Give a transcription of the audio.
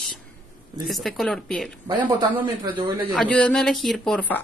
Listo. Este color piel. Vayan votando mientras yo voy leyendo. Ayúdenme a elegir, porfa.